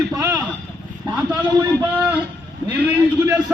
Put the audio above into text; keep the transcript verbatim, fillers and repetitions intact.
వైపా, పాతాళం వైపా నిర్ణయించుకునే.